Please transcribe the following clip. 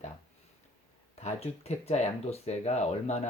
다주택자 양도세가 얼마나